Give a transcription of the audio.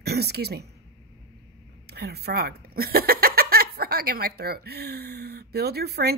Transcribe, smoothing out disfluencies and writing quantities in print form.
Excuse me. I had a frog. Frog in my throat. Build your friend.